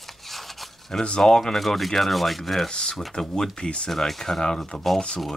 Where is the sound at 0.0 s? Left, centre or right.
Centre.